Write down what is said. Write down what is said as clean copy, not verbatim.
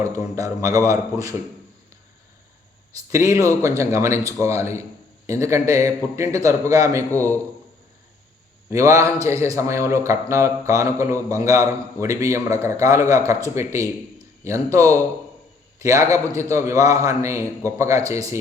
పడుతూ ఉంటారు మగవారు, పురుషులు. స్త్రీలు కొంచెం గమనించుకోవాలి. ఎందుకంటే పుట్టింటి తరపుగా మీకు వివాహం చేసే సమయంలో కట్నాలు, కానుకలు, బంగారం, ఒడిబియ్యం రకరకాలుగా ఖర్చు పెట్టి ఎంతో త్యాగబుద్ధితో వివాహాన్ని గొప్పగా చేసి.